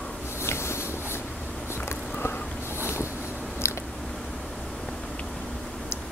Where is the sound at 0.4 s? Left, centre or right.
Left.